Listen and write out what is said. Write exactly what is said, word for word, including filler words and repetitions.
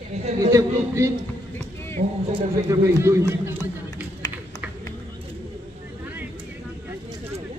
S F group তিন, ওম enterprise দুই।